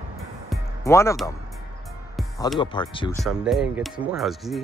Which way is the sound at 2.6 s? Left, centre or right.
Centre.